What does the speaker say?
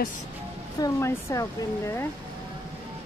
Just film myself in there.